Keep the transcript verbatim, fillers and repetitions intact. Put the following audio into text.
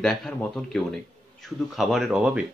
দেখার মতন কেউ নেই, শুধু খাবারের অভাবে।